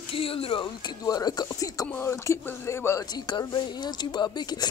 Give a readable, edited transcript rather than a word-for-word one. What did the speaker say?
KL Rahul के द्वारा काफी कमाल की बल्लेबाजी कर रहे हैं जिम्बाब्वे के।